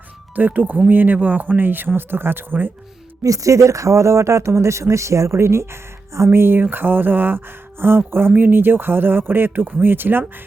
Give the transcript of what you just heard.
তো একটু ঘুমিয়ে নেব এখন এই সমস্ত কাজ করে। মিস্ত্রিদের খাওয়া দাওয়াটা তোমাদের সঙ্গে শেয়ার করিনি। আমি নিজেও খাওয়া দাওয়া করে একটু ঘুমিয়েছিলাম।